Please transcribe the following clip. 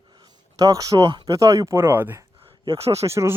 Так що питаю поради. Якщо щось розумієте,